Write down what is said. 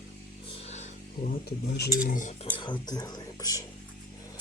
Вату бажано запихати глибше.